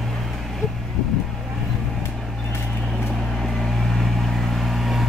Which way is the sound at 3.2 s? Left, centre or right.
Centre.